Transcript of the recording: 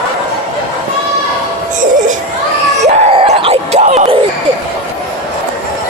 Yeah, I got it!